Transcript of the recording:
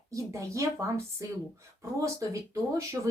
І дає вам силу. Просто від того, що ви.